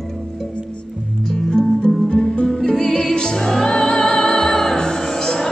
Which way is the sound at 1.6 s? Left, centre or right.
Left.